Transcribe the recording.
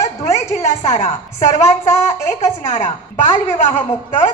धुळे जिल्हा सारा, सर्वांचा एकच नारा, बालविवाह मुक्त.